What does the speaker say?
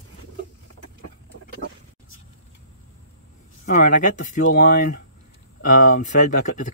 All right, I got the fuel line fed back up to the